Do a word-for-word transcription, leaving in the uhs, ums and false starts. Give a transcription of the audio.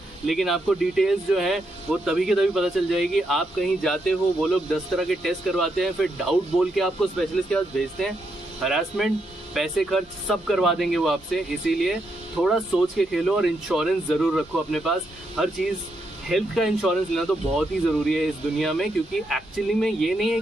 लेकिन आपको डिटेल्स जो है वो तभी के तभी पता चल जाएगी। आप कहीं जाते हो, वो लोग दस तरह के टेस्ट करवाते हैं, फिर डाउट बोल के आपको स्पेशलिस्ट के पास भेजते हैं, हरासमेंट, पैसे खर्च सब करवा देंगे वो आपसे। इसीलिए थोड़ा सोच के खेलो और इंश्योरेंस ज़रूर रखो अपने पास। हर चीज़ हेल्थ का इंश्योरेंस लेना तो बहुत ही ज़रूरी है इस दुनिया में, क्योंकि एक्चुअली में ये नहीं है।